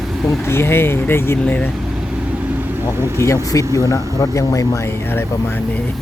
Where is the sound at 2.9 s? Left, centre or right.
Right.